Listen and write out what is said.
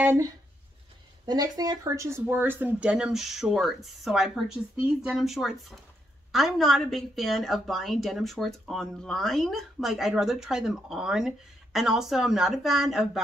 And the next thing I purchased were some denim shorts. So I purchased these denim shorts. I'm not a big fan of buying denim shorts online. Like, I'd rather try them on. And also, I'm not a fan of